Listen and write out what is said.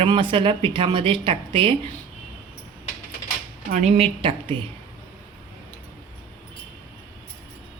गरम मसाला पिठामध्येच टाकते आणि मीठ टाकते.